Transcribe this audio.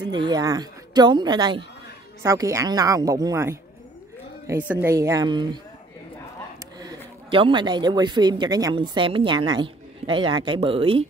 Cindy trốn ra đây sau khi ăn no bụng rồi thì Cindy trốn ra đây để quay phim cho cả nhà mình xem cái nhà này. Đây là cây bưởi.